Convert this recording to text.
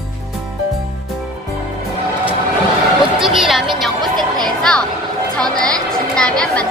오뚜기 라면 연구센터에서 저는 진라면.